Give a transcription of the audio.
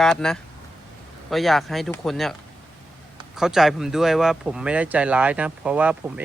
าตนะ ก็อยากให้ทุกคนเนี่ย เข้าใจผมด้วยว่าผมไม่ได้ใจร้ายนะ เพราะว่าผม